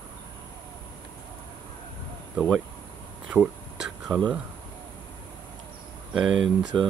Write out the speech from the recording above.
The white throat color, and